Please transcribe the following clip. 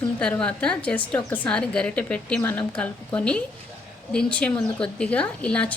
తర్వాత జస్ట్ ఒకసారి గరిటె పెట్టి మనం కలుపుకొని దించే ముందు కొద్దిగా ఇలాచి.